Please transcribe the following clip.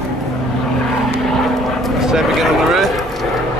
Same again on the rear.